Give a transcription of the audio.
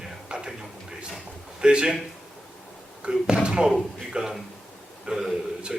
같은 연봉돼 있었고 대신 그 파트너로 그러니까.